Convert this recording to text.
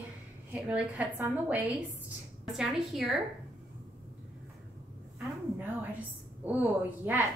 It really cuts on the waist. It's down to here. I don't know, I just, oh yes.